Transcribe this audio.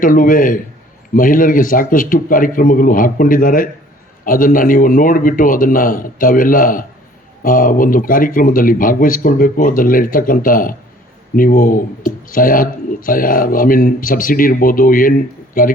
ಅಲ್ಲೂ ಮಹಿಳೆಯರಿಗೆ ಸಾಕಷ್ಟು ಕಾರ್ಯಕ್ರಮಗಳು ಹಾಕ್ಕೊಂಡಿದ್ದಾರೆ. ಅದನ್ನು ನೀವು ನೋಡಿಬಿಟ್ಟು ಅದನ್ನು ತಾವೆಲ್ಲ ಆ ಒಂದು ಕಾರ್ಯಕ್ರಮದಲ್ಲಿ ಭಾಗವಹಿಸ್ಕೊಳ್ಬೇಕು. ಅದರಲ್ಲಿರ್ತಕ್ಕಂಥ ನೀವು ಸಹಾಯ, I mean, subsidy ಇರ್ಬೋದು, ಏನು ಕಾರ್ಯ.